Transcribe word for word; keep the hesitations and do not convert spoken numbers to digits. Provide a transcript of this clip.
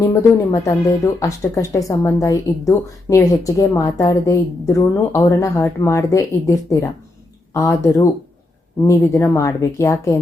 ನಿಮ್ಮದು ನಿಮ್ಮ ತಂದೆದು ಅಷ್ಟಕ್ಕಷ್ಟೇ ಸಂಬಂಧ ಇದ್ದು ನೀವು ಹೆಚ್ಚಿಗೆ ಮಾತಾಡದೇ ಇದ್ರೂ ಅವರನ್ನು ಹರ್ಟ್ ಮಾಡದೇ ಇದ್ದಿರ್ತೀರ. ಆದರೂ ನೀವು ಇದನ್ನು ಮಾಡಬೇಕು. ಯಾಕೆ?